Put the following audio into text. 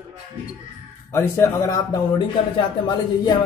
और इसे अगर आप डाउनलोडिंग करना चाहते हैं, मान लीजिए ये।